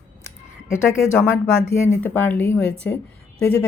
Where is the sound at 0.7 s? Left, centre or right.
Centre.